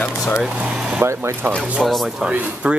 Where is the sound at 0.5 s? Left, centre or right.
Right.